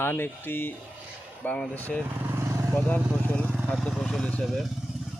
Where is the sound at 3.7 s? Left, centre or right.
Centre.